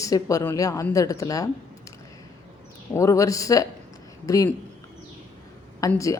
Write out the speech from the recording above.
Shape வரும் இல்லையா, அந்த இடத்துல ஒரு வருஷ க்ரீன் 5.